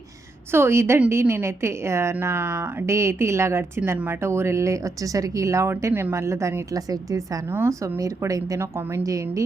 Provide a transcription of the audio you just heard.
So ఇదండి, నేనైతే నా డే అయితే ఇలా గడిచిందనమాట. ఊరెళ్ళి వచ్చేసరికి ఇలా ఉంటే నేను మళ్ళీ దాన్ని ఇట్లా సెట్ చేశాను. సో మీరు కూడా ఇంతేనో కామెంట్ చేయండి.